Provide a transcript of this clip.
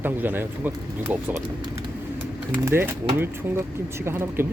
담그잖아요. 총각 무가 없어가지고. 근데 오늘 총각김치가 하나밖에 없네.